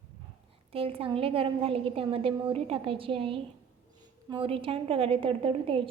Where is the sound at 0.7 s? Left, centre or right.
Right.